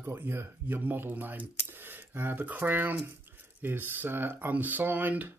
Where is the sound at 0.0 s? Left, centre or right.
Right.